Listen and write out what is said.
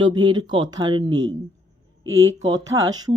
লোভের কথার নেই। এ কথা।